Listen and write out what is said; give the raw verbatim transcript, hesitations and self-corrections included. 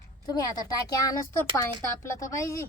तुम्ही आता टाकी आणच तर पाणी तापलं तर पाहिजे.